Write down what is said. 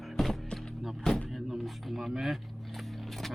Dobra, jedną już tu mamy.